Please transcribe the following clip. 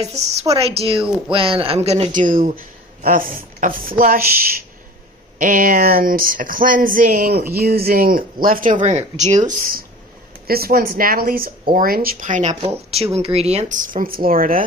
This is what I do when I'm going to do a flush and a cleansing using leftover juice. This one's Natalie's Orange Pineapple, 2 ingredients from Florida.